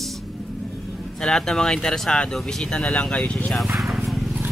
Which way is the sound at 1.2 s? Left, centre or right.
Centre.